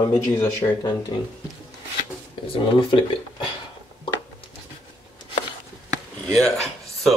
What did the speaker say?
My Jesus shirt and thing. So I'm gonna flip it. Yeah, so.